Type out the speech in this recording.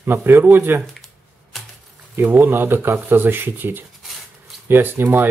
На природе его надо как-то защитить. Я снимаю.